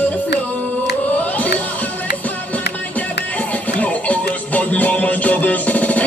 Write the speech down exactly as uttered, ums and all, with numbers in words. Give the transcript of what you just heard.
The floor. No arrest, but my mind your business. No arrest, but my mind your business.